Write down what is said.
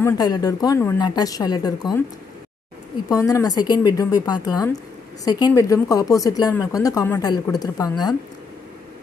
Common toilet இருக்கும் and one attach toilet இருக்கும். இப்போ வந்து நம்ம செகண்ட் பெட்ரூம் போய் பார்க்கலாம். செகண்ட் பெட்ரூமுக்கு ஆப்போசிட்டில் நம்மளுக்கு வந்து காமன் டாய்லெட் கொடுத்துருப்பாங்க.